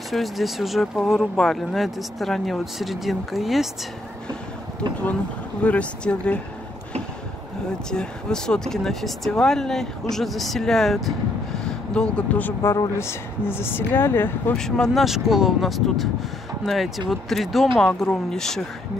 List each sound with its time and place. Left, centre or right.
0.1 s speech: centre
5.6 s a woman's voice: centre
7.9 s speech: centre
13.0 s speech: left
14.6 s a woman's voice: centre
15.0 s a woman's voice: centre